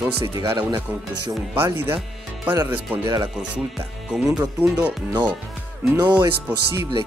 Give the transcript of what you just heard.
Entonces llegar a una conclusión válida para responder a la consulta, con un rotundo no. No es posible.